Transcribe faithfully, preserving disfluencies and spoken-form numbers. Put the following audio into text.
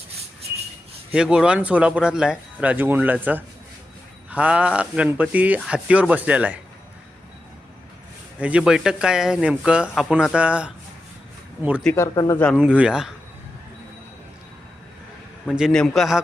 हे गोडवान सोलापुरातलं आहे, राजूगुंडलाचं. हा गणपती हत्तीवर बसलेला आहे. ह्याची बैठक काय आहे नेमकं आपण आता मूर्तिकारकडनं जाणून घेऊया. म्हणजे नेमका हा.